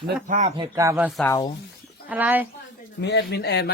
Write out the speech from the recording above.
นึกภาพเหตุการณ์วันเสาร์ อะไร มีแอดมินแอนมา